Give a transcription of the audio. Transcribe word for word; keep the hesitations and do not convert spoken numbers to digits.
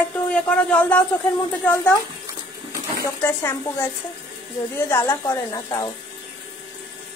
একটু ইয়ে করো, জল দাও, চোখের মধ্যে জল দাও। চোখটা শ্যাম্পু গেছে, যদিও জ্বালা করে না তাও।